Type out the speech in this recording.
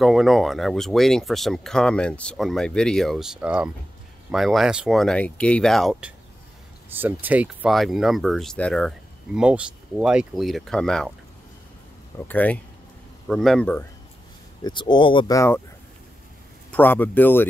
Going on? I was waiting for some comments on my videos. My last one, I gave out some Take 5 numbers that are most likely to come out. Okay? Remember, it's all about probability.